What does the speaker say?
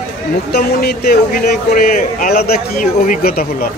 মুক্তামণিতে অভিনয় করে আলাদা কি অভিজ্ঞতা হলো?